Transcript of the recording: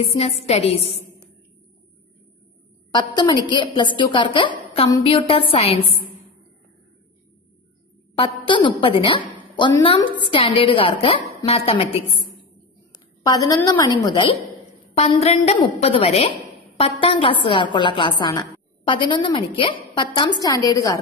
Business studies. 10 മണിക്ക് plus ടുക്കാർക്ക് computer science. 10:30-ന് ഒന്നാം സ്റ്റാൻഡേർഡുകാർക്ക് mathematics. 11 മണി മുതൽ 12:30 വരെ 10ാം ക്ലാസ്സുകാർക്കുള്ള ക്ലാസ്സാണ്. 11 മണിക്ക് 10ാം സ്റ്റാൻഡേർഡുകാർക്ക്.